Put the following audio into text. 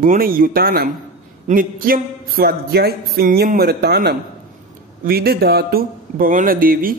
ગુણયુતાનામ નિત્યમ સ્વાધ્યાય સંયમરતાનામ વિદધાતુ ભવનદેવી.